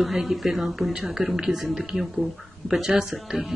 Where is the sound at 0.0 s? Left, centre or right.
Centre.